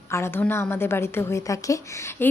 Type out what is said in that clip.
আরাধনা আমাদের বাড়িতে হয়ে থাকে। এই।